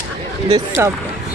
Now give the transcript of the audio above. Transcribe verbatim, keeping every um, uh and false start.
This summer.